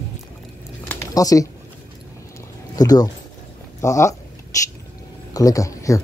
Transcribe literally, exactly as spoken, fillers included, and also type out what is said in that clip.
Aussie. Good girl. Uh-uh. Kalinka, here.